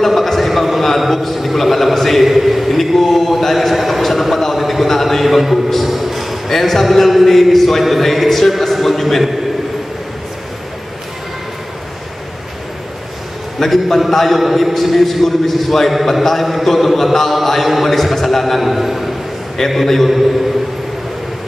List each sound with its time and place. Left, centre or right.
0.0 s a sound: centre
6.5 s a man's voice: centre
13.6 s a man's voice: centre